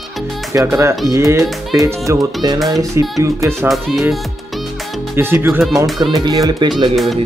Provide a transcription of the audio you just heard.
क्या करा, ये पेच जो होते हैं ना, ये सीपीयू के साथ, ये सीपीयू के साथ माउंट करने के लिए वाले पेच लगे हुए थे।